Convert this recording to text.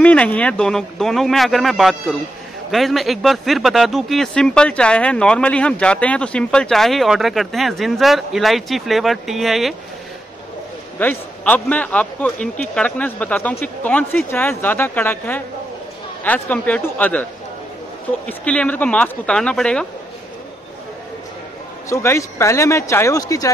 ही नहीं है दोनों में अगर मैं बात करूं। गाइस मैं एक बार फिर बता दूं कि ये सिंपल चाय है। नॉर्मली हम जाते हैं तो सिंपल चाय ही ऑर्डर करते हैं। जिंजर इलायची फ्लेवर टी है ये। गाइस अब मैं आपको इनकी कड़कनेस बताता हूं कि कौन सी चाय ज़्यादा कड़क है as compare to other. तो इसके लिए मेरे को मास्क उतारना पड़ेगा। सो गाइस पहले मैं चायोस की चाय